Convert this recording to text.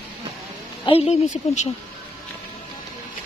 Ay, Loy, may sipon siya.